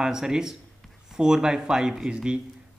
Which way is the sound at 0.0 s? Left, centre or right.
Centre.